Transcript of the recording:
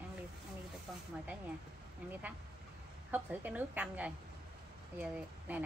Ăn đi tụi con, mời cả nhà ăn đi Thắng. Húp thử cái nước canh rồi. Bây giờ này.